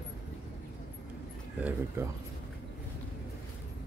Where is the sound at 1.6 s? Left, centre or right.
Centre.